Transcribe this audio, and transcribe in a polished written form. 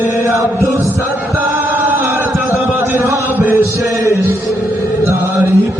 আব্দুস সাত্তার, চাঁদাবাজির হবে শেষ। দাড়ি।